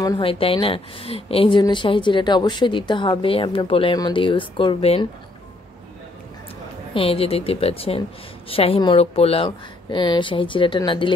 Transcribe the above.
হয়, তাই না? এই জন্য শাহি জিরাটা অবশ্যই দিতে হবে, আপনার পোলাওয়ের মধ্যে ইউজ করবেন। এই যে দেখতে পাচ্ছেন শাহি মোরগ পোলাও, শাহি জিরাটা না দিলে।